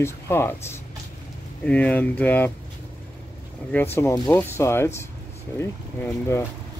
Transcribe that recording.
These pots, and I've got some on both sides, see, and